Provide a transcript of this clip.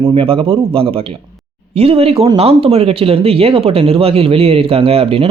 முழுமையாக பார்க்க போகிறோம். வாங்க பார்க்கலாம். இது வரைக்கும் நாம் தமிழர் கட்சியிலிருந்து ஏகப்பட்ட நிர்வாகிகள் வெளியேறியிருக்காங்க அப்படின்னு.